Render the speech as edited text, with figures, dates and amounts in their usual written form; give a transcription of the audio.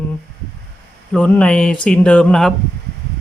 ล้นในซีลเดิมนะครับ